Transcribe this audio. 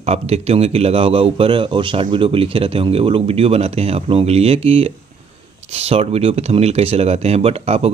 आप देखते होंगे कि लगा होगा ऊपर और शॉर्ट वीडियो पे लिखे रहते होंगे। वो लोग वीडियो बनाते हैं आप लोगों के लिए कि शॉर्ट वीडियो पे थंबनेल कैसे लगाते हैं। बट आप